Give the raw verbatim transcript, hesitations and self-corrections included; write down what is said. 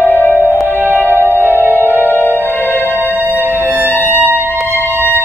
(no speech)